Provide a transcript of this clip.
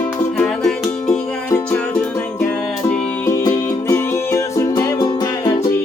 하나님이 가르쳐준 한 가지, 내 이웃을 내 몸과 같이.